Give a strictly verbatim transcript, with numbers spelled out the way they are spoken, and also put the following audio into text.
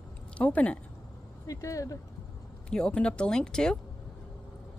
Open it. I did. You opened up the link too?